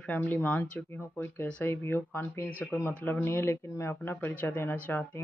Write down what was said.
Family मान चुकी हूँ, कोई कैसा ही भी हो, खान पीन से कोई मतलब नहीं है, लेकिन मैं अपना परिचय देना चाहती हूँ।